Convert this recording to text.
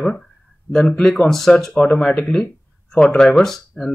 Then click on search automatically for drivers, and